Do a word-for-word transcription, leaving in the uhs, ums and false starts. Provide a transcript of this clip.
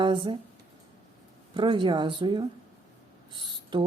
Рази пров'язую.